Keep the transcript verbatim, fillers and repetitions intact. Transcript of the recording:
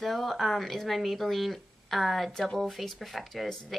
Though, um, is my Maybelline uh, Double Face Perfector. This is the